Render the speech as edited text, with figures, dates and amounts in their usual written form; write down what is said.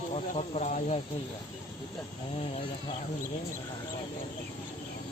ফট ফট করে আওয়াজ হয় শুনবে। হ্যাঁ, এই দেখো আগুন রে।